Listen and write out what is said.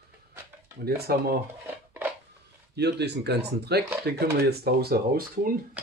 Und jetzt haben wir hier diesen ganzen Dreck, den können wir jetzt draußen raustun.